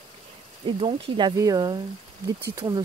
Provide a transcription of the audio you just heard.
Et donc il avait des petits tournesols.